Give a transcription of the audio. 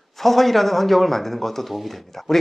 서서 일하는 환경을 만드는 것도 도움이 됩니다. 우리